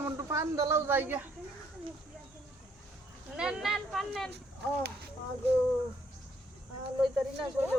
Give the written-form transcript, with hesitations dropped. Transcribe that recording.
পান দালাও যাই গিয়া। নেন নেন, পান নেন। ও আগো, লইতারি না।